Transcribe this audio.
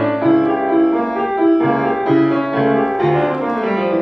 (no speech)